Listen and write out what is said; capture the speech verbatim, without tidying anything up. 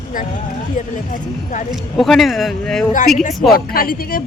নাকি কি একটা লেখা আছে গার্ডেন। ওখানে পিকনিক স্পট। খালি থেকে।